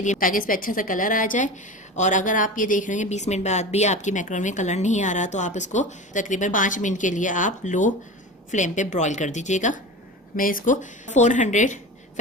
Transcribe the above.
लिए, ताकि इस पर अच्छा सा कलर आ जाए। और अगर आप ये देख रहे हैं 20 मिनट बाद भी आपकी मैक्रोनी में कलर नहीं आ रहा तो आप इसको तकरीबन 5 मिनट के लिए आप लो फ्लेम पे बॉईल कर दीजिएगा। मैं इसको 400।